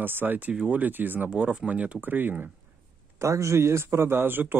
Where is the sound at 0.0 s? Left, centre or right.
Right.